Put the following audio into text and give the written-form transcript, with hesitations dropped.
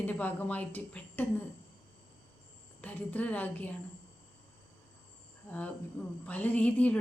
ഭാഗമായിട്ട് പെട്ടെന്ന് ദരിദ്രരാകുകയാണ്. പല രീതിയിലുള്ള.